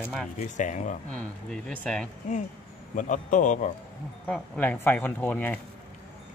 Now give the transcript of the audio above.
มาก ด้วยแสงเปล่า หรี่ด้วยแสง เหมือน auto เปล่า ก็แรงไฟ control ไง